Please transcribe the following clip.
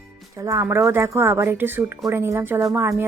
চলো আমরাও দেখো আবার একটু শ্যুট করে নিলাম। চলো মা, আমি।